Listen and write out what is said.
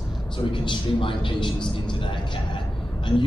so we can streamline patients into their care and